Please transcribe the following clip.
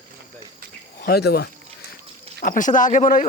হয়তো বা আপনার সাথে আগে মনে হয়।